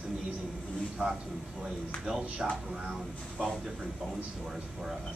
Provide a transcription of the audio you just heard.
It's amazing when you talk to employees, they'll shop around 12 different phone stores for a